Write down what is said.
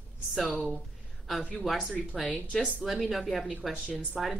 So if you watch the replay, just let me know if you have any questions. Slide